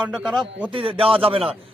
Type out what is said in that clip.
কারো ক্ষতি দেওয়া যাবে না।